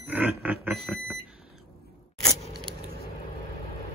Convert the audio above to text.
(no speech)